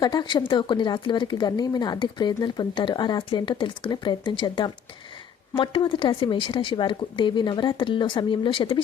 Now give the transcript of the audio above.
కటాక్షంతో కొన్ని రాశుల వారికి గణనీయమైన ఆర్థిక ప్రయోజనాలు పొందుతారు. ఆ రాశులు ఏంటో తెలుసుకునే ప్రయత్నం చేద్దాం. మొట్టమొదటి రాశి మేషరాశి వారికి దేవి నవరాత్రుల్లో సమయంలో.